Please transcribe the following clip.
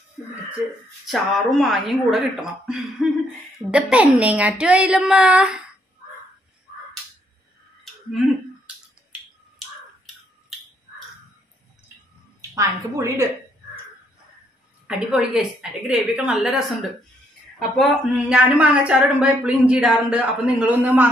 ചാറും മാങ്ങയും കൂടെ കിട്ടണം. ഇത് പെന്നെങ്ങാറ്റു ആയില്ലമ്മ. മാങ്ങക്ക് പുളിയിട്, അടിപൊളി ഗൈസ്. അതിന്റെ ഗ്രേവിയൊക്കെ നല്ല രസമുണ്ട്. അപ്പോൾ ഞാനും മാങ്ങാച്ചാറ് ഇടുമ്പോൾ എപ്പോഴും ഇഞ്ചി ഇടാറുണ്ട്. അപ്പൊ നിങ്ങളൊന്ന്.